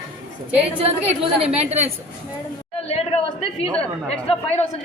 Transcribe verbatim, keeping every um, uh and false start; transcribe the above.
చేయించినందుకే ఇట్లుంది నీ మెయింటెనెన్స్. లేట్గా వస్తే fee extra fine వస్తుంది.